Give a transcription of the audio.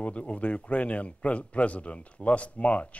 Of the Ukrainian president last March.